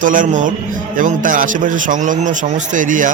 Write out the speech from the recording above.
তলার মোড় এবং তার আশেপাশে সংলগ্ন সমস্ত এরিয়া।